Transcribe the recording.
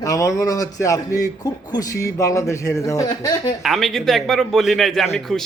আমার মনে হচ্ছে আপনি খুব খুশি বাংলাদেশ হেরে যাওয়াতে। আমি কিন্তু একবারও বলি নাই যে আমি খুশি।